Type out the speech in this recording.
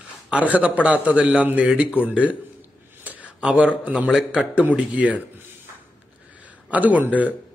അർഹതപ്പെടാത്തതെല്ലാം നേടിക്കൊണ്ട് അവർ നമ്മളെ കട്ടുമുടിക്കുകയാണ്. അതുകൊണ്ട്